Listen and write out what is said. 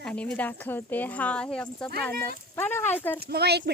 आणि मी दाखवते, हा आहे आमचा मानव. मानव, हाय कर. मम्मा, एक.